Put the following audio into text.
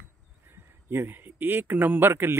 ये एक नंबर के।